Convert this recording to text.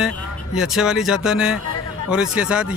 ये अच्छे वाली जातन है और इसके साथ।